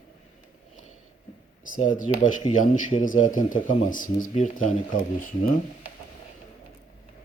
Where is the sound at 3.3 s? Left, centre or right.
Left.